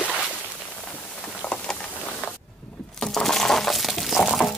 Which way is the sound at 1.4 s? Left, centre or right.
Centre.